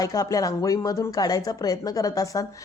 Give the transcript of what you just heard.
बायका आपल्या रांगोळीमधून काढायचा प्रयत्न करत असतात.